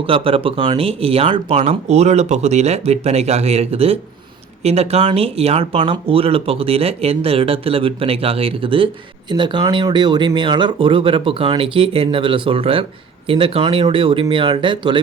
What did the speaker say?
பரப்பு காணி யாழ்ப்பாணம் ஊரெழு பகுதியில் விற்பனைக்காக இருக்குது. இந்த காணி யாழ்ப்பாணம் ஊரெழு பகுதியில் எந்த இடத்துல விற்பனைக்காக இருக்குது? இந்த காணியினுடைய உரிமையாளர் ஒரு பரப்பு காணிக்கு என்ன விலை சொல்கிறார்? இந்த காணியினுடைய உரிமையாளர் தொலை